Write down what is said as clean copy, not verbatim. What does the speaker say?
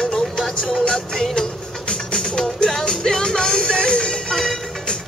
Un macho latino, un gran diamante.